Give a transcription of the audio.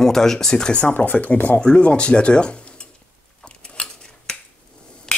Montage, c'est très simple en fait. On prend le ventilateur.